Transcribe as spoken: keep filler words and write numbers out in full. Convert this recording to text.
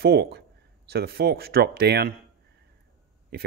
Fork. So the forks drop down. If